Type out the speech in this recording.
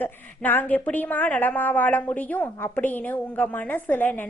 நாங்கள் எப்படிமா நலமா வாழ முடியும் அப்படின்னு உங்கள் மனசில்.